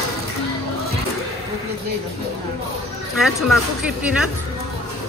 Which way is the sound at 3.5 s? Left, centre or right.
Centre.